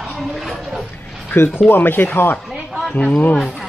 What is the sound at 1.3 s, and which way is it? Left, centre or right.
Speech, left.